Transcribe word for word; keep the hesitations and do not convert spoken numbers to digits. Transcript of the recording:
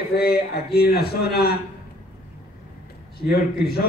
Jefe aquí en la zona, señor Crisóstomo.